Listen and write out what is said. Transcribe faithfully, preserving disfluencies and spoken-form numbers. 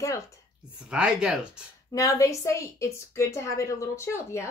Zweigelt. Now they say it's good to have it a little chilled, yes?